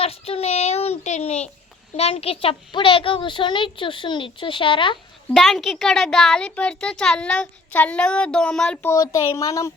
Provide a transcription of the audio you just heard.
కరుస్తూనే ఉంటుంది. దానికి చప్పుడేక కూర్చొని చూస్తుంది. చూసారా? దానికి ఇక్కడ గాలి పెడితే చల్లగా దోమలు పోతాయి. మనం.